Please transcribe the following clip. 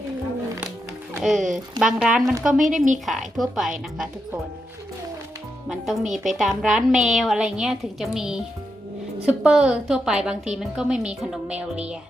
เออ บางร้านมันก็ไม่ได้มีขายทั่วไปนะคะทุกคน มันต้องมีไปตามร้านแมวอะไรเงี้ยถึงจะมีซูเปอร์ทั่วไปบางทีมันก็ไม่มีขนมแมวเลีย